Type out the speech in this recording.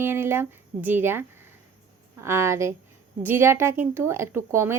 নিয়ে নিলাম জিরা। আর জিরাটা কিন্তু একটু কমে।